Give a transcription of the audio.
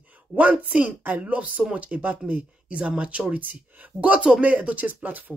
One thing I love so much about May is her maturity. Go to May Edochie's platform.